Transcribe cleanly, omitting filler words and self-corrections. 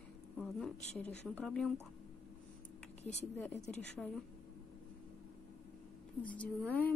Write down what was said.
Ладно, сейчас решим проблемку. Как я всегда это решаю. Сдвигаем.